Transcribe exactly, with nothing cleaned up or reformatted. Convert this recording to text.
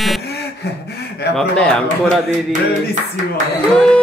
È Vabbè, ancora devi... Bellissimo.